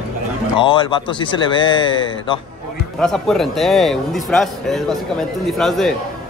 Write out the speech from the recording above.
No, el vato sí se le ve. No. Raza, pues renté un disfraz. Es básicamente un disfraz de.